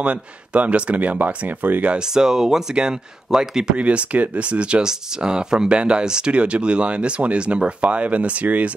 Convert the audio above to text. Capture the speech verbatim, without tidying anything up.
Moment, though I'm just going to be unboxing it for you guys. So once again, like the previous kit, this is just uh, from Bandai's Studio Ghibli line. This one is number five in the series,